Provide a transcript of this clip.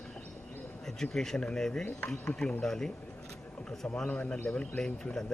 Education అనేది equity ఉండాలి, ఒక సమానమైన level playing field.